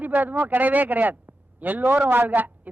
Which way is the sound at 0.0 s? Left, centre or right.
Right.